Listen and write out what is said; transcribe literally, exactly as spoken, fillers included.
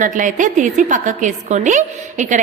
నట్లయితే తీసి పక్కకు వేసుకోండి. ఇక్కడ.